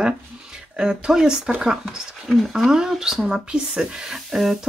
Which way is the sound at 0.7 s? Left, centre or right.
Centre.